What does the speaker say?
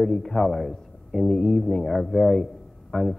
Dirty colors in the evening are very